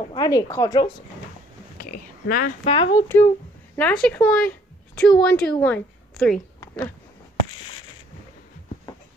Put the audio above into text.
I didn't call Joseph. Okay, 9 502 961 2121 3.